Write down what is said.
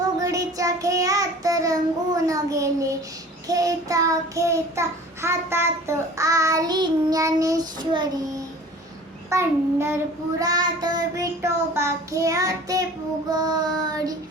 फुगडीच्या खेळात रंगून गेले. खेळता खेळता हातात आली ज्ञानेश्वरी. पंढरपुरात विठोबा खेळते फुगडी.